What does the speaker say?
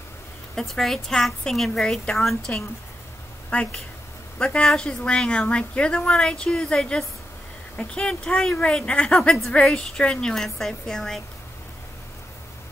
It's very taxing and very daunting. Like, look at how she's laying. I'm like, you're the one I choose. I can't tell you right now. It's very strenuous, I feel like.